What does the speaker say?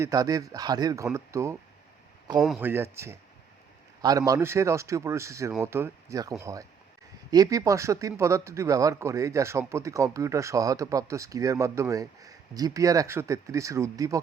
তাদের হাড়ের ঘনত্ব কম হয়ে যাচ্ছে, আর মানুষের অস্টিওপোরোসিসের মতো যেরকম হয়। AP 503 পদার্থটি ব্যবহার করে, যা সম্প্রতি কম্পিউটার সহায়তাপ্রাপ্ত স্ক্রিনের মাধ্যমে GPR 133-এর উদ্দীপক।